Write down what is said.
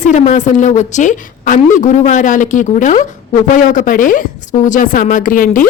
మాసంలో వచ్చే అన్ని గురువారాలకి కూడా ఉపయోగపడే పూజా సామాగ్రి అండి.